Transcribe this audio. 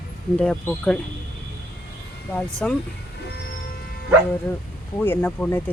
இன்றைய பூக்கள் பால்சம். இது ஒரு பூ, என்ன பூன்னே.